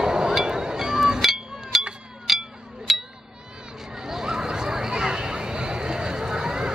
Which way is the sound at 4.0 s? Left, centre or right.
Centre.